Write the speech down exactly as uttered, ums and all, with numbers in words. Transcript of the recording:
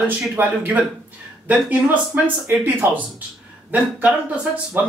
Sheet value given. Then investments eighty thousand. Then current assets one.